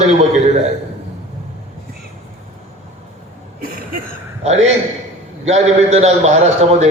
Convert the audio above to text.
उभं केलेलं आहे. आणि या निमित्तानं आज महाराष्ट्रामध्ये.